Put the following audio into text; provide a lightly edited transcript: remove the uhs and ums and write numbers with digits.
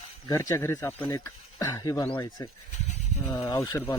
घरच्या घरीच आपण एक हे बनवायचं, औषध.